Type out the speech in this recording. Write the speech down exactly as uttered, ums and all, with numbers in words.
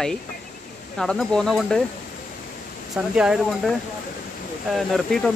നടന്നു പോകുന്ന കൊണ്ട് സന്ധ്യ ആയതുകൊണ്ട് നിർത്തിയിട്ടൊന്നും.